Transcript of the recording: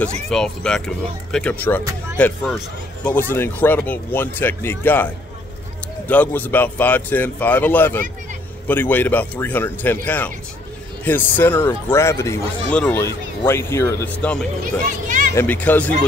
He fell off the back of a pickup truck head first, but was an incredible one technique guy. Doug was about 5'10", 5'11", but he weighed about 310 pounds. His center of gravity was literally right here at his stomach and things. And because he was